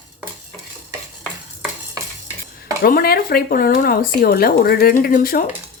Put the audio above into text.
ரொம்ப நேரம் ஃப்ரை பண்ணணும்னு அவசியம் இல்லை. ஒரு 2 நிமிஷம்.